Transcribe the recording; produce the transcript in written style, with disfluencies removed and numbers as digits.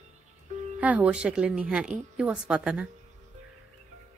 ها هو الشكل النهائي لوصفتنا.